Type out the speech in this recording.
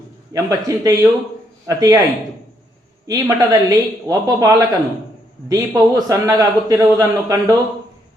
ಎಂಬ ಚಿಂತೆಯು ಅತಿಯಾಯಿತು. ಈ ಮಠದಲ್ಲಿ ಒಬ್ಬ ಬಾಲಕನು ದೀಪವು ಸಣ್ಣಗಾಗುತ್ತಿರುವುದನ್ನು ಕಂಡು.